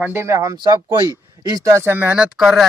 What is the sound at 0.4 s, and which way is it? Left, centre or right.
Speech, right.